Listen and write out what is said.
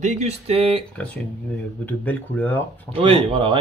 Déguster. C'est de belles couleurs. Franchement. Oui, voilà.